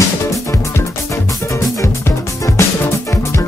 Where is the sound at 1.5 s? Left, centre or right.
Left.